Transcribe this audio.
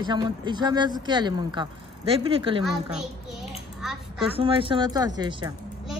Și am zis că ea le mânca. Dar e bine că le mânca. Că sunt mai sănătoase așa.